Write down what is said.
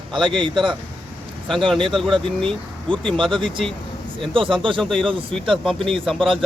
అలాగే ఇతర సంఘాల నేతలు కూడా దీన్ని పూర్తి మద్దతు ఇచ్చి ఎంతో సంతోషంతో ఈరోజు స్వీట్ల పంపిణీ సంబరాలు.